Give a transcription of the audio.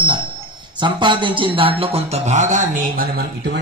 సంపాదించిన దాంట్లో కొంత భాగాన్ని మనం ఇటువంటి.